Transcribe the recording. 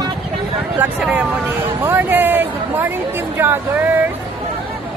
Flag ceremony. Morning! Good morning, Team Joggers!